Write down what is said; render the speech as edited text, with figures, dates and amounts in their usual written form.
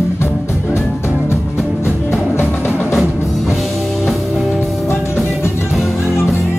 But you give me just a little bit.